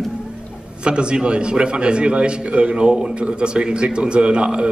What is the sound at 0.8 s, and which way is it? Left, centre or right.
A man's voice, right.